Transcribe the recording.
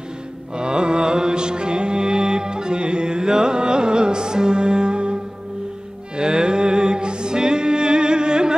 Aşk iptilası eksilmez.